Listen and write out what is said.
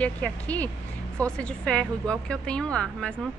Que aqui fosse de ferro, igual que eu tenho lá, mas não.